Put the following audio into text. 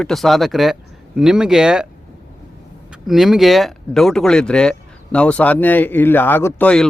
ಬಿಟ್ಟು ಸಾಧಕರೇ, ನಿಮಗೆ ಡೌಟ್ಗಳಿದ್ದರೆ ನಾವು ಸಾಧನೆ ಇಲ್ಲಿ ಆಗುತ್ತೋ ಇಲ್ವೋ.